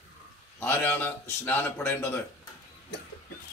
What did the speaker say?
ആരാണ് സ്നാനപ്പെടേണ്ടത്?